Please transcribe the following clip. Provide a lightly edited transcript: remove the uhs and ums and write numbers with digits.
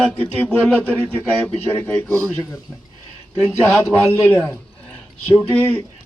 किती बोललं तरी ते काय बिचारे काही करू शकत नाही, त्यांचे हात बांधलेले आहेत शेवटी.